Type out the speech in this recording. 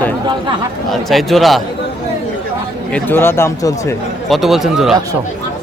আচ্ছা, এই জোড়া দাম চলছে কত বলছেন জোড়া? 100।